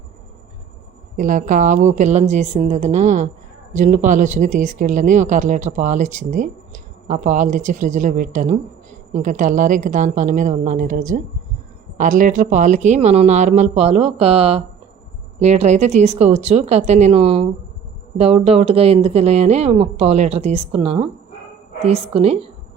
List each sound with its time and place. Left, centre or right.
1.1 s speech: right